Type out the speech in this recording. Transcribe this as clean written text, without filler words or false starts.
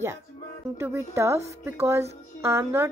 Yeah, going to be tough because I'm not.